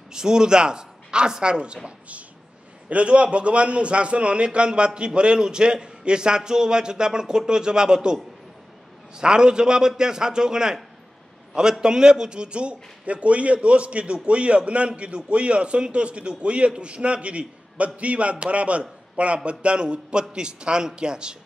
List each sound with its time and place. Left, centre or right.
0.1 s speech: centre
1.9 s a man's voice: right; by 10.8 s centre
11.8 s a man's voice: centre